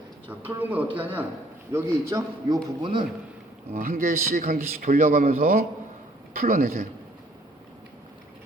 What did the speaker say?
자, 풀는 건 어떻게 하냐? 여기 있죠? 이 부분을 한 개씩 한 개씩 돌려가면서 풀어내세요.